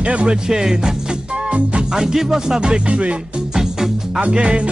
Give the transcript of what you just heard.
Every chain and give us a victory again.